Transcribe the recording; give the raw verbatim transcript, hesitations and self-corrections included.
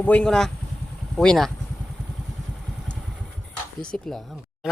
Bubuhin ko na. Uwi na. Basic lang.